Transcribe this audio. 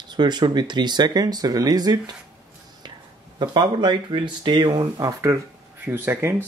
So it should be 3 seconds. Release it. The power light will stay on after few seconds.